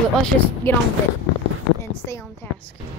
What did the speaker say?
But let's just get on with it and stay on task.